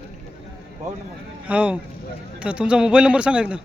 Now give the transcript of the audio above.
हो, तर तुमचा मोबाईल नंबर सांगा एकदा.